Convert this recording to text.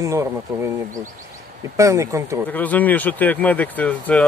Норми повинні бути. І певний контроль. Так розумію, що ти як медик, це